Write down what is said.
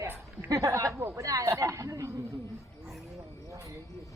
วางบวกไม่ได้แล้วเนี่ย